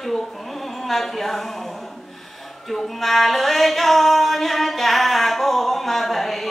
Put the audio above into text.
Chúc kiêng, chúc lời cho nhà cha cô mà vậy.